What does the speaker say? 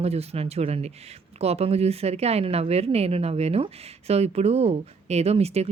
చూస్తున్నాను చూడండి. కోపంగా చూసేసరికి ఆయన నవ్వారు. నేను నవ్వాను. సో, ఇప్పుడు ఏదో మిస్టేక్.